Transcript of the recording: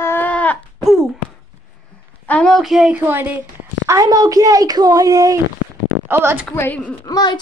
Ooh. I'm okay, Coiny. I'm okay, Coiny. Oh, that's great. My